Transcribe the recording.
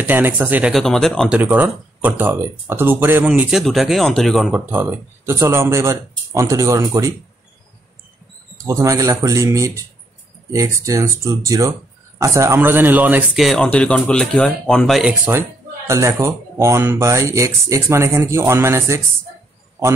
Tan x আছে, এটাকে তোমাদের অন্তরীকরণ করতে হবে, অর্থাৎ উপরে এবং নিচে দুটাকে অন্তরীকরণ করতে হবে। তো চলো আমরা এবার অন্তরীকরণ করি। প্রথমে আগে লেখো limit x tends to 0। আচ্ছা, আমরা জানি লন এক্সকে অন্তরীকরণ করলে কি হয়? One by x হয়। তাহলে লেখো one by x, x মানে এখানে কি? One minus x. One.